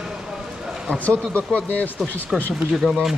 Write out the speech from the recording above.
A co tu dokładnie jest, to wszystko jeszcze będzie gadane.